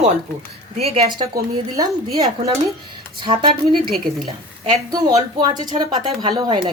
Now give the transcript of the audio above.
অল্প দিয়ে গ্যাসটা কমিয়ে দিলাম। দিয়ে এখন আমি 7-8 মিনিট ঢেকে দিলাম। একদম অল্প আঁচে ছাড়া পাতায় ভালো হয় না।